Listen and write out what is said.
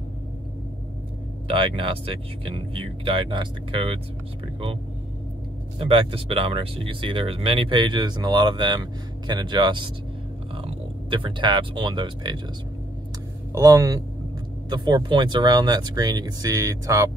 Diagnostic, you can view diagnostic codes, which is pretty cool. And back to speedometer, so you can see there is many pages and a lot of them can adjust different tabs on those pages. Along the 4 points around that screen, you can see top